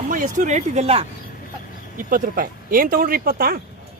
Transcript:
ಅಮ್ಮ, ಎಷ್ಟು ರೇಟ್ ಇದೆಲ್ಲ? 20 ರೂಪಾಯಿ. ಏನು ತೊಗೊಂಡ್ರಿ 20?